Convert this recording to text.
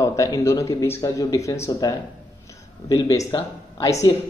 होता है, इन दोनों के बीच का जो डिफरेंस होता है व्हील बेस का, ICF।